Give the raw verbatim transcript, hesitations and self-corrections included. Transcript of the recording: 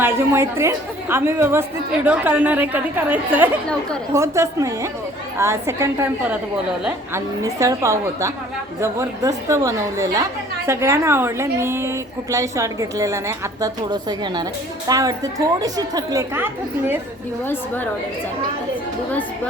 माझी मैत्रीण, आम्ही व्यवस्थित व्हिडिओ करणार आहे. कधी करायचं आहे? लवकर. होतच नाही आहे. सेकंड टाइम परत बोलवलं आहे आणि मिसळ पाव होता, जबरदस्त बनवलेला, सगळ्यांना आवडलं. मी कुठलाही शॉट घेतलेला नाही, आत्ता थोडंसं घेणार आहे. काय वाटतं, थोडीशी थकले का? थकलेस? दिवसभर ऑर्डर चालू होतात, दिवसभर.